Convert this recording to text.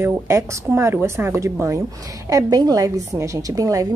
Ex Cumaru, essa água de banho. É bem levezinha, gente, bem leve.